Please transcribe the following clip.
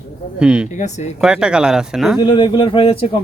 ঠিক আছে। কয়েকটা কালার আছে না? এগুলো রেগুলার প্রাইস হচ্ছে।